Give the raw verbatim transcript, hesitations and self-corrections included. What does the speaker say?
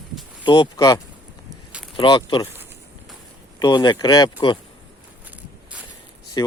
Топка, трактор тоне крепко.